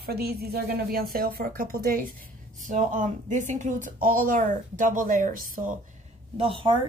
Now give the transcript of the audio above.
For these are going to be on sale for a couple days. So this includes all our double layers. So the heart.